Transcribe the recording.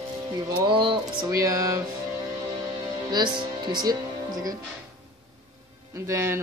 We have all, so we have this. Can you see it? Is it good? And then